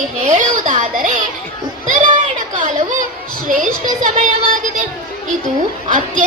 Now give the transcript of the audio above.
ಹೇಳುವುದಾದರೆ ಉತ್ತರಾಯಣ ಕಾಲವು ಶ್ರೇಷ್ಠ ಸಮಯವಾಗಿದೆ. ಇದು ಅತ್ಯಂತ.